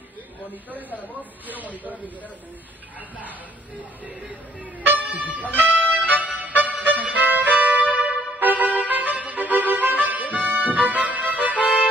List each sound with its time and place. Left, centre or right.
0.7 s music: right
0.9 s speech: left
3.3 s speech: right
4.9 s music: right